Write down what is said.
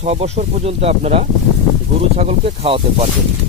6 বছর পর্যন্ত আপনারা গরু ছাগলকে খাওয়াতে পারবেন।